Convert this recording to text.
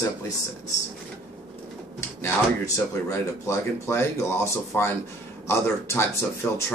Simply sits. Now you're simply ready to plug and play. You'll also find other types of Filtrexx